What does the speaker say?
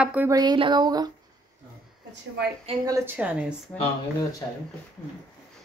आपको भी बढ़िया ही लगा होगा। अच्छे वाइड एंगल अच्छे आ रहे हैं इसमें। हाँ, एंगल अच्छा है।